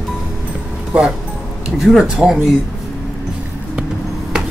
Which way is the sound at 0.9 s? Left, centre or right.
Centre.